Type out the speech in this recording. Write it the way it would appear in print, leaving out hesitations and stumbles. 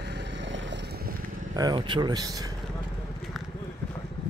Evo, čuli ste.